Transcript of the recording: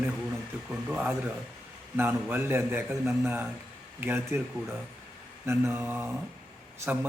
ಹೋಗೋಣ ಅಂತ ತಿಳ್ಕೊಂಡು. ಆದ್ರೆ ನಾನು ಒಲ್ಲೆ ಅಂದೆ. ಯಾಕಂದ್ರೆ ನನ್ನ ಗೆಳತಿಯರು ಕೂಡ ನನ್ನ ಸಂಬಂಧ.